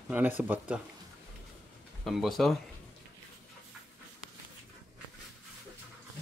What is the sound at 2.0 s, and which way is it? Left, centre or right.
Speech, centre.